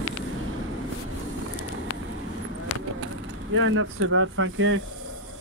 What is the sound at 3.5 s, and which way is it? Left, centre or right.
Speech, right.